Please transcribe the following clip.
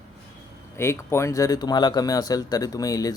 एक पॉईंट जरी तुम्हाला कमी असेल तरी तुम्ही.